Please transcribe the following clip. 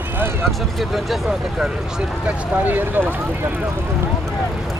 Hayır, akşam geri döneceğiz sonra tekrar. İşte birkaç tarihi yeri dolaşacaklar.